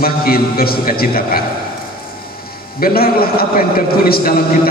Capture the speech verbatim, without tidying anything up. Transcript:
Semakin bersukacita, Pak. Benarlah apa yang tertulis dalam kitab.